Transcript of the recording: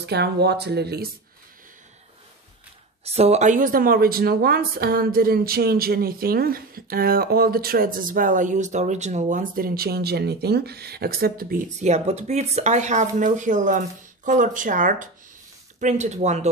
Caron Waterlilies. So I used them original ones and didn't change anything. All the threads as well, I used the original ones, didn't change anything except the beads. Yeah, but the beads, I have Mill Hill color chart, printed one though.